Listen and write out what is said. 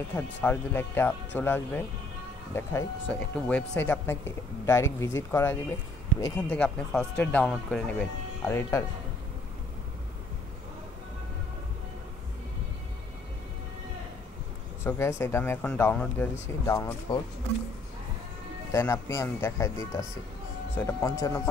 Search দিলে একটা চলে আসবে, দেখাই। সো একটা ওয়েবসাইট আপনাকে ডাইরেক্ট ভিজিট করা দিবে। এখান থেকে আপনি ফার্স্টে ডাউনলোড করে নেবেন। আর এটার সো গাইস, এটা আমি এখন ডাউনলোড দিয়ে দিছি, ডাউনলোড কোড। দেন আমি দেখাই দিতেছি। সো এটা 55।